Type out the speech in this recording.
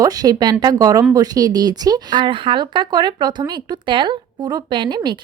সেই প্যানটা গরম বসিয়ে দিয়েছি। আর হালকা করে প্রথমে একটু তেল পুরো প্যানে মেখে।